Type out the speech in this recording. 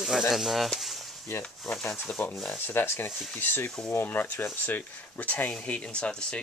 Right down there. Yeah, right down to the bottom there. So that's going to keep you super warm right throughout the suit, retain heat inside the suit.